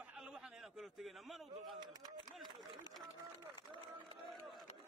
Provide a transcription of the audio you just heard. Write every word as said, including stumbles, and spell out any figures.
Alla waxaan inaan kala hortegaynaa, mana u dulqaadan karna, mana soo.